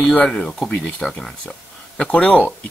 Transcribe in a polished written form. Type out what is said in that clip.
URL がコピーできたわけなんですよ。で、これを